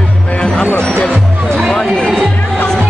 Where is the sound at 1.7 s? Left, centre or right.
Centre.